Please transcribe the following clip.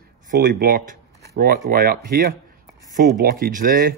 Fully blocked right the way up here, full blockage there.